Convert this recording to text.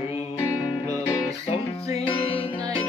True love is something I